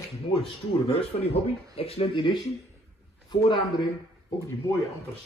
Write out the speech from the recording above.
Die mooie stoere neus van die Hobby, Excellent Edition. Voorraam erin, ook die mooie.